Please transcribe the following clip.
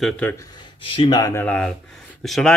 Simán eláll. És a